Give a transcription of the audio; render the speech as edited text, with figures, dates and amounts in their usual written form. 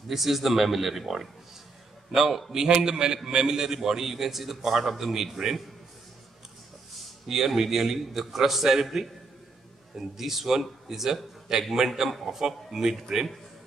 This is the mammillary body. Now behind the mammillary body you can see the part of the midbrain. Here medially the crus cerebri, and this one is a tegmentum of a midbrain.